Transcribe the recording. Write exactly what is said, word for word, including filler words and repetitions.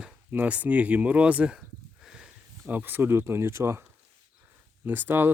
На сніг і морози. Абсолютно нічого не стало.